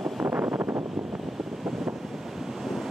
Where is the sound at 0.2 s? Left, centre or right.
Right.